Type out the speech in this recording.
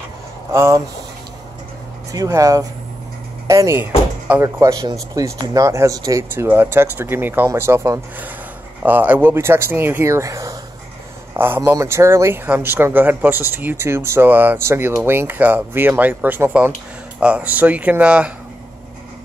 If you have any other questions, please do not hesitate to text or give me a call on my cell phone. I will be texting you here momentarily. I'm just going to go ahead and post this to YouTube, so send you the link via my personal phone, so you can.